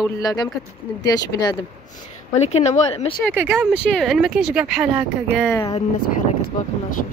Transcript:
ولا كاع ما كتديهاش بنادم، ولكن ماشي هكا كاع، ماشي يعني ما كاينش كاع بحال هكا كاع الناس بحال هكا تبارك الله. شوف.